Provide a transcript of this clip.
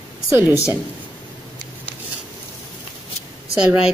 Solution. So I'll write.